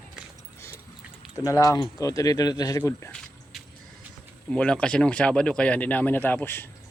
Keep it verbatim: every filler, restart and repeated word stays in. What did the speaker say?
Ito na lang, kaunti dito dito sa likod. Umulan kasi nung Sabado kaya hindi namin natapos.